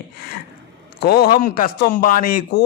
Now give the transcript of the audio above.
కోహం కస్త్వం బాని.